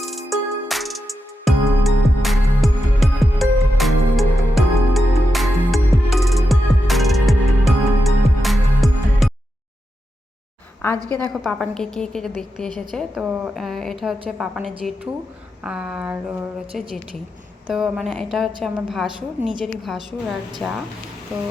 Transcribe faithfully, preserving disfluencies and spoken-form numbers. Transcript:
আজকে দেখো পাপানকে কে কে দেখতে এসেছে। তো এটা হচ্ছে পাপানের জেঠু আর ওর হচ্ছে জেঠি। তো মানে এটা হচ্ছে আমার ভাসুর, নিজেরই ভাসুর আর যা। তো।